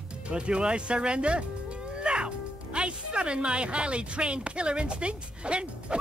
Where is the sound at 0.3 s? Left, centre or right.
Right.